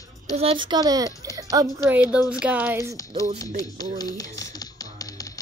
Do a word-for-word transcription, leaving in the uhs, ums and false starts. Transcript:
Because I just gotta upgrade those guys, those big boys.